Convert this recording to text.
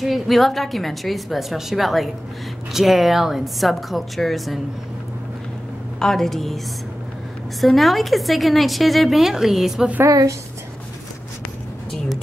We love documentaries, but especially about like jail and subcultures and oddities. So now we can say goodnight to the Bentleys, but first, do you